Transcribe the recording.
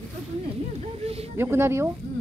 よくなるよ。